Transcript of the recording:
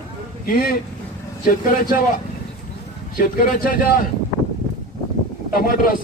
की शेतकऱ्याच्या ज्या टमाटर.